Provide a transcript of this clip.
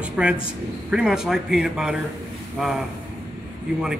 Spreads pretty much like peanut butter. You want to